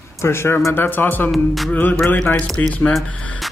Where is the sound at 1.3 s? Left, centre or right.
Centre.